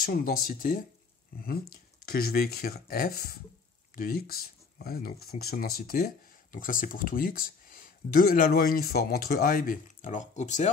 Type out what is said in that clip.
De densité, que je vais écrire f de x, ouais, donc fonction de densité, donc ça c'est pour tout x, de la loi uniforme entre A et B. Alors observe.